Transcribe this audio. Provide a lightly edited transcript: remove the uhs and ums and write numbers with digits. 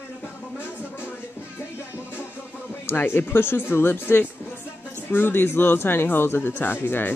Like, it pushes the lipstick through these little tiny holes at the top, you guys.